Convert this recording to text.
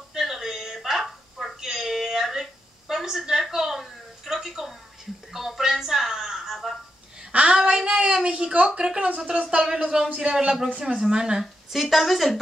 De lo de BAP, porque hablé, vamos a entrar con, creo que como prensa a BAP. Ah, ¿van a ir a México? Creo que nosotros tal vez los vamos a ir a ver la próxima semana. Sí, tal vez el